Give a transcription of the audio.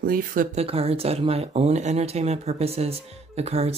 Flip the cards out of my own entertainment purposes. The cards